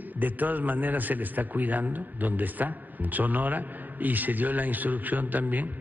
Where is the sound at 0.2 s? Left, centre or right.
Right.